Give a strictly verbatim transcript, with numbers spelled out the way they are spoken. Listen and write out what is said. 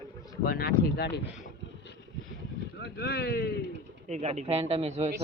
પણ આખી ગાડી. એ ગાડી. ફ્રેન્ડ, તમે જોઈ.